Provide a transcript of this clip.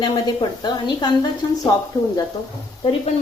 कांद्यामध्ये पडतं आणि कांदा छान सॉफ्ट होऊन जातो. तरी पण.